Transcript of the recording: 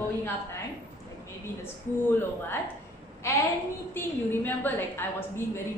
Growing up time, like maybe in the school or what, anything you remember, like I was being very